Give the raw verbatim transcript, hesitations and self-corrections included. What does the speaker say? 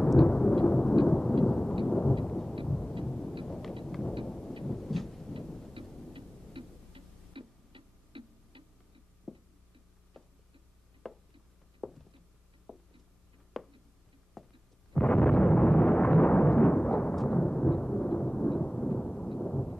(no speech)